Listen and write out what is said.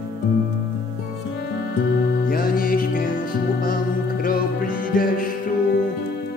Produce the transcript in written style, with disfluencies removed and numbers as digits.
Ja nie śpię, słucham kropli deszczu.